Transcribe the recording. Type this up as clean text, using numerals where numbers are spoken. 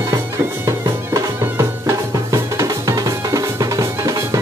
(no speech)